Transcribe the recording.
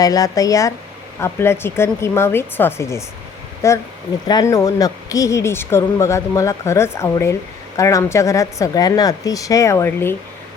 खायला तयार आपला chicken keema with sausages. तर मित्रांनो, नक्की ही डिश करून बघा, तुम्हाला खरंच आवडेल, कारण आमच्या घरात सगळ्यांना अतिशय आवडली.